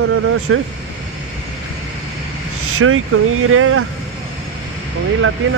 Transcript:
Shuy. Shuy con Y, con I latina.